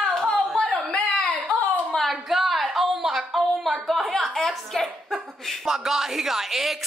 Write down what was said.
Oh, what a man! Oh my God! Oh my God! He got X Games. Oh my God, he got X.